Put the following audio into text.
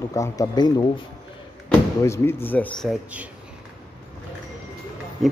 O carro tá bem novo, 2017.